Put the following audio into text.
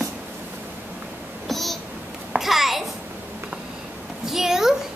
Because you.